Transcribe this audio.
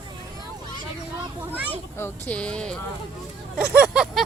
โอเค